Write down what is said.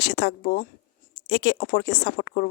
থাকবো, একে অপরকে সাপোর্ট করব।